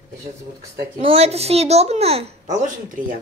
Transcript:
Я сейчас вот, кстати, Ну, это съедобно? Положим 3 яблока.